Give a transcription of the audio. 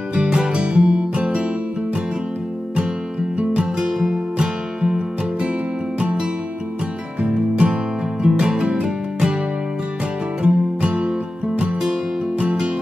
(no speech)